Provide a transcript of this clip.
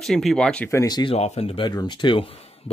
I've seen people actually finish these off into bedrooms too.